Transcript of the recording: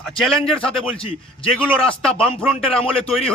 চ্যালেঞ্জের সাথে বলছি, যেগুলো রাস্তা বামফ্রন্টের আমলে তৈরি।